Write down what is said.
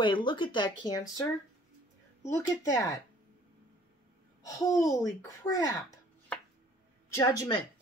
Wait, look at that, Cancer. Look at that. Holy crap. Judgment.